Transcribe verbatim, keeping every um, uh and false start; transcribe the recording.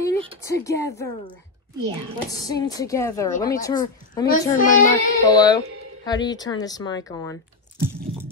Together. Yeah. Let's sing together. Yeah, let me turn. Let me turn my mic. Hello. How do you turn this mic on?